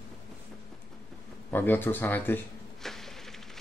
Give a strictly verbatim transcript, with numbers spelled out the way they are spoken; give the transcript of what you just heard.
On va bientôt s'arrêter.